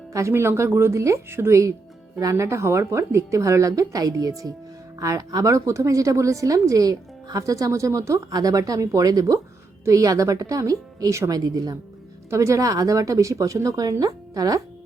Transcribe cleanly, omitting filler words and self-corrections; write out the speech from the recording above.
কাশ্মীর লঙ্কার গুঁড়ো দিলে শুধু এই রান্নাটা হওয়ার পর দেখতে ভালো লাগবে তাই দিয়েছি। আর আবারও প্রথমে যেটা বলেছিলাম যে হাফ চা চামচের মতো আদা বাটা আমি পরে দেবো, তো এই আদা বাটাটা আমি এই সময় দিয়ে দিলাম। তবে যারা আদা বাটা বেশি পছন্দ করেন না তারা